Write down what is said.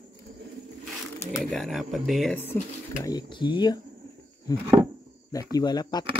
Aí a garapa desce, cai aqui, ó. Daqui vai lá pra